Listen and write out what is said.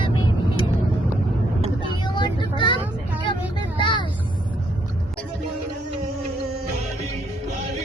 Do you want to come? Come with us.